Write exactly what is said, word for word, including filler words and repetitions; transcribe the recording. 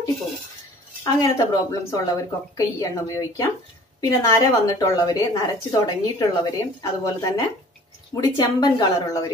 പൊട്ടിപ്പോകും. അങ്ങനത്തെ പ്രോബ്ലംസ് ഉള്ളവർക്കൊക്കെ ഈ എണ്ണ ഉപയോഗിക്കാം. പിന്നെ നര വന്നിട്ടുള്ളവര്, നരച്ചു തുടങ്ങിയിട്ടുള്ളവര്, അതുപോലെ തന്നെ മുടി ചെമ്പൻ കളറുള്ളവര്.